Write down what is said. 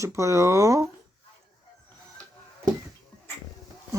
싶어요?